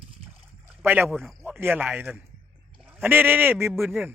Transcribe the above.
ไปแล้วพุ่นโอ้เลียหลายนั่น อันนี้นี่บีบืนนี่